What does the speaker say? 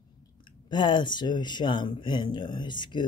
Pastor Sean Pender, excuse.